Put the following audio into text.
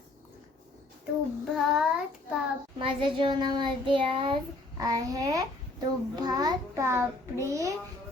तूप भात पाप. माझ्या जेवणामध्ये आज आहे तूप भात, पापडी.